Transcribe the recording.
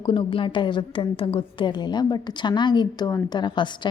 ನುಗ್ಲಾಟ ಇರುತ್ತೆ ಅಂತ ಗೊತ್ತಿರಲಿಲ್ಲ, ಬಟ್ ಚೆನ್ನಾಗಿತ್ತು ಒಂಥರ ಫಸ್ಟ್.